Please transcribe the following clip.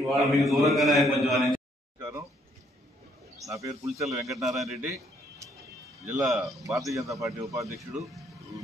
మీకు దూరంగానే కొంచెం. నమస్కారం. నా పేరు పులిచెర్ల వెంకటనారాయణ రెడ్డి, జిల్లా భారతీయ జనతా పార్టీ ఉపాధ్యక్షుడు.